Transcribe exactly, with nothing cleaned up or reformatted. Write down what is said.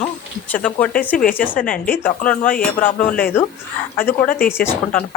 చితకొట్టేసి వేసేసానండి. తొక్కలు ఏ ప్రాబ్లం లేదు, అది కూడా తీసేసుకుంటాను.